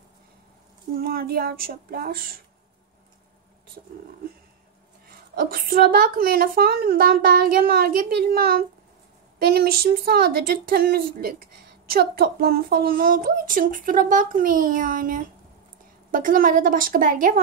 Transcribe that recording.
Bunlar diğer çöpler. Tamam. Kusura bakmayın efendim, ben belge melge bilmem. Benim işim sadece temizlik. Çöp toplama falan olduğu için kusura bakmayın yani. Bakalım arada başka belge var.